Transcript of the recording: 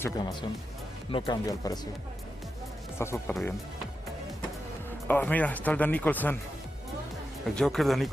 Que Amazon. No cambia el precio. Está súper bien. Oh, mira, está el de Nicholson. El Joker de Nicholson.